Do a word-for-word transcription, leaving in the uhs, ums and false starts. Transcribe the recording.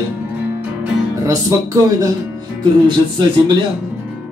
Распокойно кружится земля.